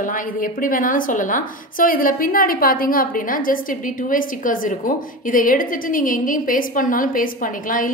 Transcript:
இது எப்படி வேணாலும் சொல்லலாம். ஸோ இதில் பின்னாடி பார்த்தீங்க அப்படின்னா ஜஸ்ட் இப்படி 2-வே ஸ்டிக்கர்ஸ் இருக்கும். இதை எடுத்துட்டு நீங்கள் எங்கேயும் பேஸ்ட் பண்ணாலும் பேஸ்ட் பண்ணிக்கலாம்.